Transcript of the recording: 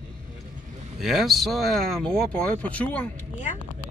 Ja, så er mor og boy på tur. Ja.